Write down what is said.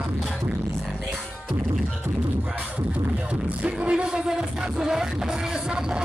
5 minutos de descanso, ahorita regresamos.